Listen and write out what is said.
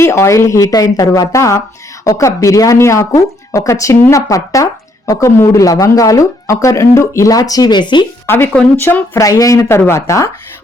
oil heat అయిన తర్వాత ఒక బిర్యానీ ఆకు, ఒక చిన్న పట్ట, ఒక 3 లవంగాలు, ఒక 2 ఇలాచీ వేసి అవి కొంచెం ఫ్రై అయిన తరువాత